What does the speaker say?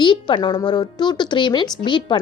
Beat பண்ணணும். ஒரு 2 to 3 minutes beat.